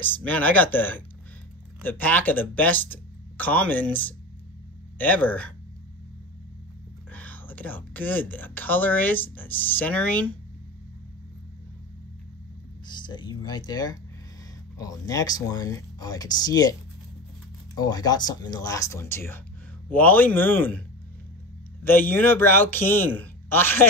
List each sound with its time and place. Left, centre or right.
0.0 s speech: centre
7.1 s speech: centre
12.8 s speech: centre
17.7 s speech: centre
21.8 s speech: centre